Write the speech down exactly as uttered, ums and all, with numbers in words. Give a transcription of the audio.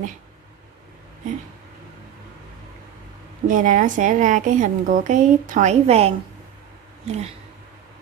Nè. Vậy là nó sẽ ra cái hình của cái thỏi vàng. Vậy là.